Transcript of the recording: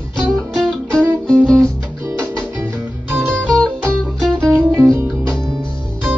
(no speech)